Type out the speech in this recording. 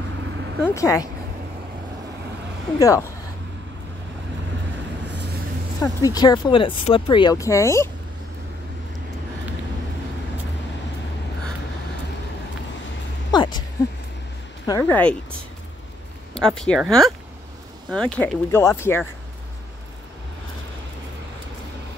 Okay. Go. Just have to be careful when it's slippery, okay? What? All right. Up here, huh? Okay, we go up here.